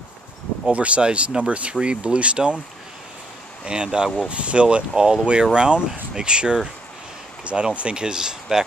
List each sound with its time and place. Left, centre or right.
0.7 s speech: right
3.6 s speech: centre